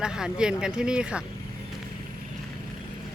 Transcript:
อาหารเย็นกันที่นี่ค่ะ